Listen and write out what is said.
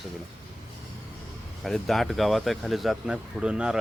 सगळं. खाली दाट गावात आहे, खाली जात नाही. पुढं नारळ.